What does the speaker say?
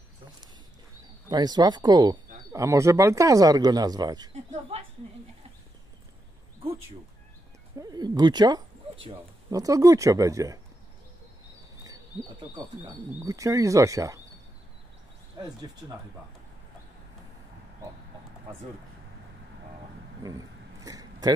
Panie Sławku, a może Baltazar go nazwać? No właśnie, nie. Guciu. Gucio? Gucio. No to Gucio będzie. A to kotka. Gucio i Zosia. To jest dziewczyna chyba. O, pazurki. Ten